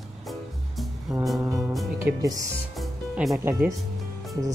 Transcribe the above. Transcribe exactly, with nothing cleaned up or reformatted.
Uh, I keep this iMac like this. This is